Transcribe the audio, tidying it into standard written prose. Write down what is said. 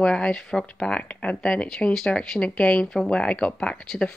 where I'd frogged back, and then it changed direction again from where I got back to the